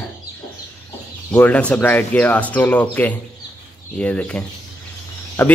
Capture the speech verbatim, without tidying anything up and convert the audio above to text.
Golden Sebright के, ऑस्ट्रोलोप के, ये देखें। अभी।